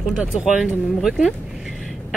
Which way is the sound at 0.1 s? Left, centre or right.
Centre.